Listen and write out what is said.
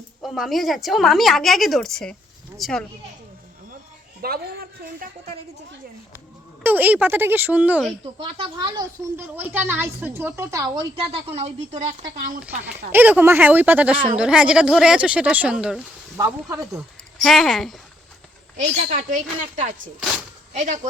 ও মামিও যাচ্ছে, ও মামি আগে আগে দৌড়ছে। চলো। বাবু আমার ফোনটা কোথায় রেখেছে কি জানি। তো এই পাতাটা কি সুন্দর। এই তো পাতা ভালো সুন্দর, ওইটা না, এই ছোটটা ওইটা দেখো না, ওই ভিতরে একটা কাঙড় পাতাটা। এই দেখো মা, হ্যাঁ ওই পাতাটা সুন্দর, হ্যাঁ যেটা ধরে আছো সেটা সুন্দর। বাবু খাবে তো? হ্যাঁ হ্যাঁ। এইটা কাটো, এইখানে একটা আছে, এই দেখো।